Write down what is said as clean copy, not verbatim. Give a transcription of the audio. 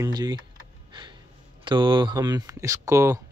जी। तो हम इसको।